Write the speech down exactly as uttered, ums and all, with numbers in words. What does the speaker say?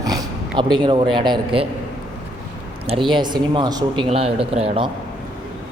அப்படிங்கிற ஒரு இடம் இருக்குது. நிறைய சினிமா ஷூட்டிங்கெலாம் எடுக்கிற இடம்.